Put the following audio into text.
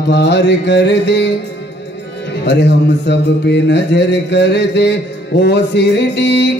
पार कर दे, अरे हम सब पे नजर कर दे ओ शिरडी।